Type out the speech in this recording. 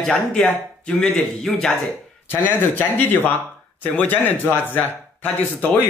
尖的就没得利用价值。像两头尖的地方，这么尖能做啥子啊？它就是多余。